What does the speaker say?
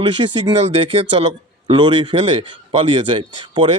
পুলিশি সিগন্যাল দেখে চালক লরি ফেলে পালিয়ে যায়। পরে।